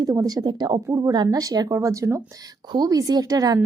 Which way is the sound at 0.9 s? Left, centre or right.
Right.